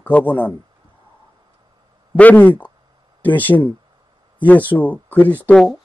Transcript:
그분은 머리 되신 예수 그리스도.